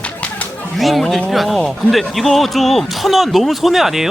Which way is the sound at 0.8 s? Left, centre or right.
Centre.